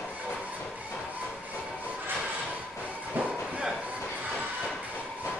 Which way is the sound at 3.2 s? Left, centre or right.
Right.